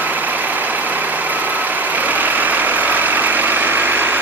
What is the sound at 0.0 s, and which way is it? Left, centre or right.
Vehicle, right.